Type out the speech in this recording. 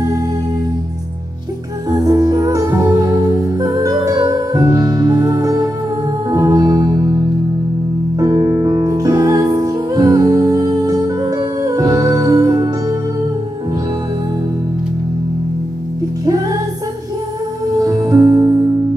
Because of you. Because of you. Because of you. Because of you.